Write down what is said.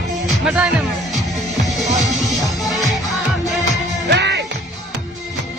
မတိုက်နဲ့။